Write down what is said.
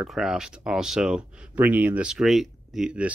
Aircraft also bringing in this